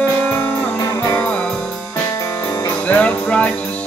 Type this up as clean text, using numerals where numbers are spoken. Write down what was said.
Self-righteous.